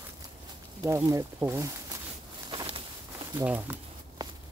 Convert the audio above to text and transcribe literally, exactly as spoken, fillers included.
ដើម maple បាទ។